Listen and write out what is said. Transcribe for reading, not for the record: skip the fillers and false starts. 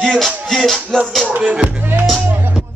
Yeah, let's go, baby.